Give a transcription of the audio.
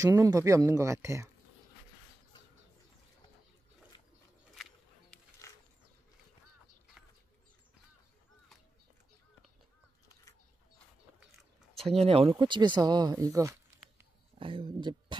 죽는 법이 없는 것 같아요. 작년에 어느 꽃집에서 이거 아유 이제.